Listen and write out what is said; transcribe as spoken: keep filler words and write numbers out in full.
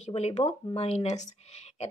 লিখিব লাগিব মাইনাছ।